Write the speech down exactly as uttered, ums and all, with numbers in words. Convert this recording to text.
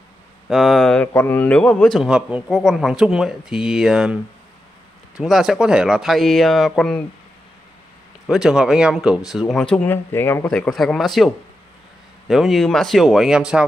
À, còn nếu mà với trường hợp có con Hoàng Trung ấy thì uh, chúng ta sẽ có thể là thay uh, con, với trường hợp anh em kiểu sử dụng Hoàng Trung nhé, thì anh em có thể có thay con Mã Siêu. Nếu như Mã Siêu của anh em sao.